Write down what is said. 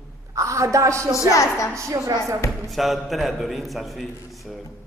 Ah, da, și eu Și vreau. asta. Și eu vreau să iau. Și a treia dorință ar fi să